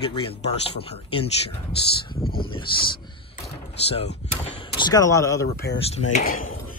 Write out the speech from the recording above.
Get reimbursed from her insurance on this. So she's got a lot of other repairs to make.